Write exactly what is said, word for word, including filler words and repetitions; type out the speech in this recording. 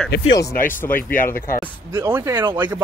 It feels nice to like be out of the car. The only thing I don't like about